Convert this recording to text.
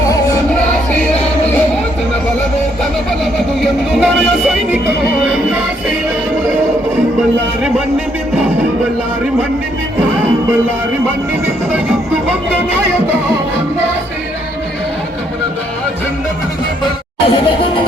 ಜನ ಬಲವೇ ತನ ಬಲವದು ಎಂದು ನಡೆಯ ಸೈನಿಕ. ಬಳ್ಳಾರಿ ಮಣ್ಣಿನಿಂದ, ಬಳ್ಳಾರಿ ಮಣ್ಣಿನಿಂದ, ಬಳ್ಳಾರಿ ಮಣ್ಣಿನಿಂದ ಎದ್ದು ಬಂದ ನಾಯಕ. ಕಮಲದ ಜೆಂಡ.